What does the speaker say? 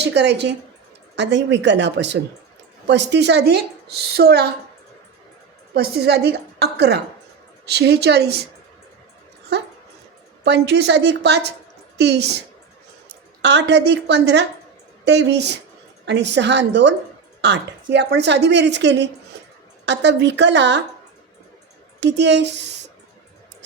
कशी करायची? आता ही विकलापासून 35 अधिक 16, 35 अधिक 11 46. हां, 25 अधिक 5 30, 8 अधिक 15 23 आणि 6 आणि 2 8. ही आपण साधी बेरीज केली. आता विकला किती आहे?